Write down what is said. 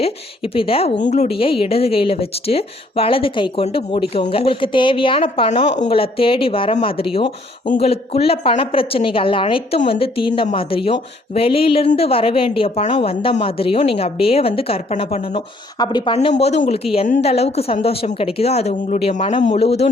இப்போ இதை உங்களுடைய இடது கையில் வச்சுட்டு வலது கை கொண்டு மூடிக்கோங்க. உங்களுக்கு தேவையான பணம் உங்களை தேடி வர மாதிரியும், உங்களுக்குள்ள பண பிரச்சனைகள் அனைத்தும் வந்து தீர்ந்த மாதிரியும், வெளியிலிருந்து வர வேண்டிய பணம் வந்த மாதிரியும் நீங்கள் அப்படியே வந்து கற்பனை பண்ணணும். அப்படி பண்ணும்போது உங்களுக்கு எந்த அளவுக்கு சந்தோஷம் கிடைக்குதோ அது உங்களுடைய மனம் முழுவதும்.